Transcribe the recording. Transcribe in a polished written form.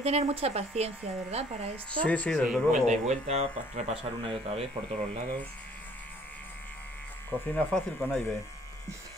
Tener mucha paciencia, ¿verdad? Para esto. Sí, desde luego. Vuelta y vuelta, repasar una y otra vez por todos los lados. Cocina fácil con AIB.